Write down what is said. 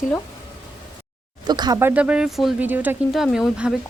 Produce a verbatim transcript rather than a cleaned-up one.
তো খাবার দাবারের ফুল ভিডিওটা কিন্তু আমি ওইভাবে।